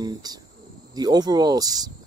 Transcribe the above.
The overall